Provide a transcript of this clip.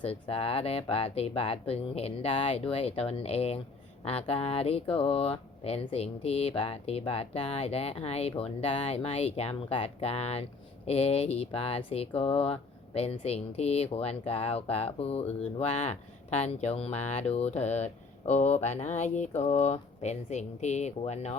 ศึกษาและปฏิบัติพึงเห็นได้ด้วยตนเอง อากาลิโก เป็นสิ่งที่ปฏิบัติได้และให้ผลได้ไม่จำกัดกาล เอหิปัสสิโก เป็นสิ่งที่ควรกล่าวกับผู้อื่นว่า ท่านจงมาดูเถิด โอปนยิโก เป็นสิ่งที่ควรน้อ